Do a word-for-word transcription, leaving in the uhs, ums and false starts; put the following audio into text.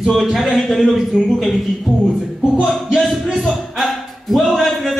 Bizoca hariya hirya no hino, bizunguruke, bikikuze, kuko Yesu Kristo a- wewe urazi neza.